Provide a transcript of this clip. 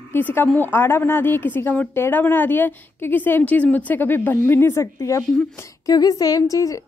किसी का मुंह आड़ा बना दिया, किसी का मुंह टेढ़ा बना दिया, क्योंकि सेम चीज़ मुझसे कभी बन भी नहीं सकती अब, क्योंकि सेम चीज़।